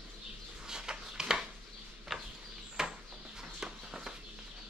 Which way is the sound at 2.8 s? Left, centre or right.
Centre.